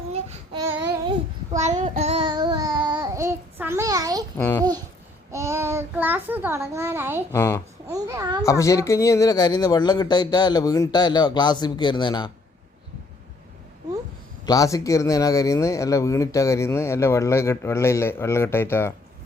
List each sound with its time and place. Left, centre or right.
0.1 s child singing: right
1.6 s child singing: right
4.4 s a man's voice: centre
5.3 s child singing: centre
7.3 s a man's voice: centre
7.9 s a child's voice: centre
8.4 s a man's voice: centre
14.4 s a man's voice: centre